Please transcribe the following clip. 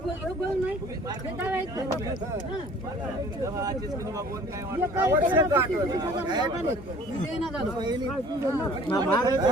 मी देईना झालो.